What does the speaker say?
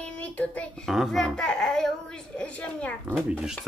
I mi tutaj latają ziemniaki. A widzisz, co?